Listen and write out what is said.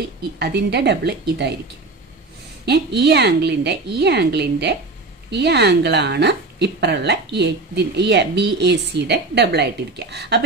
അതിന്റെ ഡബിൾ ഇതായിരിക്കും. ഈ ആംഗിളാണ് ഇപ്പുറമുള്ള ഈ BACയുടെ ഡബിളായിട്ടിരിക്കുക. അപ്പോൾ